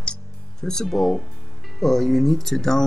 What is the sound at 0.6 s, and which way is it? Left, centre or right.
Speech, centre.